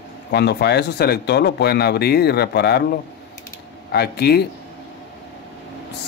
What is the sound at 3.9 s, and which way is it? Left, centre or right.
Speech, left.